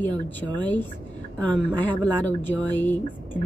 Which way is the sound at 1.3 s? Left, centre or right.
Centre.